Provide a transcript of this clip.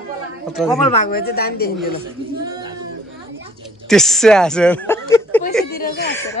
कपाल भएको भए चाहिँ दामी देखिन्थ्यो ल। त्यसै हाँसेर। पैसा दिएर हाँसेर।